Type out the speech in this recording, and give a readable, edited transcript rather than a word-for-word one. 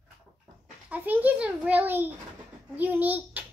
I think he's a really unique.